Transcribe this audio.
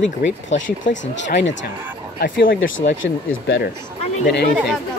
Really great plushie place in Chinatown. I feel like their selection is better than anything.